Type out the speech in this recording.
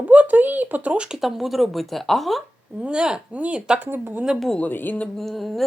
Роботу і потрошки там буду робити. Ага, не, ні, так не було. І не.